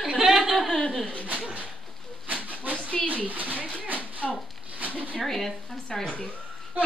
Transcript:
Where's Stevie? Right here. Oh, there he is. I'm sorry, Steve.